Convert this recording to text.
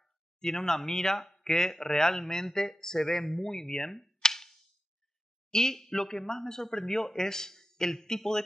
Tiene una mira que realmente se ve muy bien. Y lo que más me sorprendió es el tipo de